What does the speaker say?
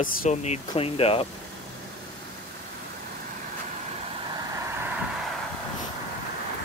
Still need cleaned up.